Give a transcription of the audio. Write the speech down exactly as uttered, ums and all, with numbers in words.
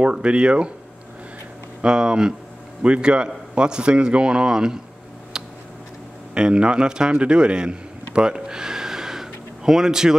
Video. Um, we've got lots of things going on and not enough time to do it in, but I wanted to